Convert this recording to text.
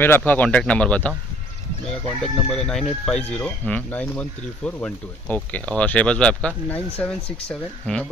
मेरा आपका contact number बताओ। मेरा कॉन्टैक्ट नंबर है 9850913412 है। ओके, और शहबाज भाई आपका? 9767।